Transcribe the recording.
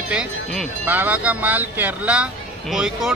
पे बाबा का माल केरला, कोझिकोड।